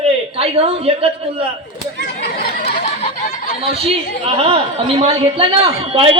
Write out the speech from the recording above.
काय ग? एकच कुल्ला. मावशी. आहा. आम्ही माल घेतलाय ना. काय?